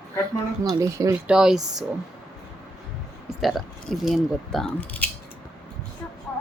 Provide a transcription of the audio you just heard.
ನೋಡಿ, ಇಲ್ಲಿ ಟಾಯ್ಸು ಈ ಥರ. ಇದೇನು ಗೊತ್ತಾ?